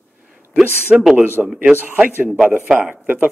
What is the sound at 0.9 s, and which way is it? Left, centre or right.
Speech, centre.